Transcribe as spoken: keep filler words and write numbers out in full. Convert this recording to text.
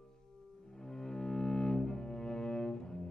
(no speech)